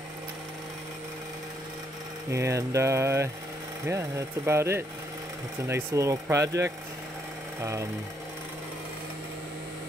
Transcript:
And yeah, that's about it. It's a nice little project.